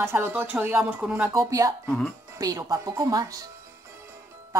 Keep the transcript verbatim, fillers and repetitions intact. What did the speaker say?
Más a lo tocho, digamos, con una copia, Ujú. Pero pa' poco más.